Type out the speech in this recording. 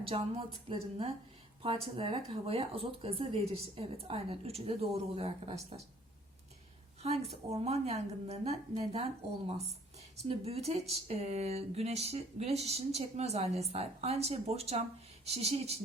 Canlı atıklarını parçalayarak havaya azot gazı verir. Evet, aynen üçü de doğru oluyor arkadaşlar. Hangisi orman yangınlarına neden olmaz? Şimdi büyüteç güneş ışığını çekme özelliğine sahip. Aynı şey boş cam şişe için.